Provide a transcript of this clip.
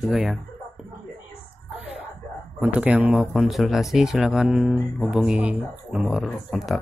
Juga ya. Untuk yang mau konsultasi silakan hubungi nomor kontak.